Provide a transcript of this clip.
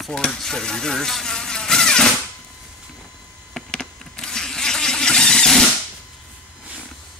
Forward instead of reverse.